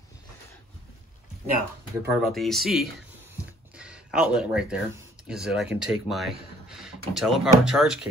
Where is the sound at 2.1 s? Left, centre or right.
Centre.